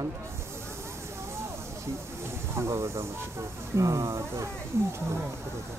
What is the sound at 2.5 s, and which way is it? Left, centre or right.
Speech, right.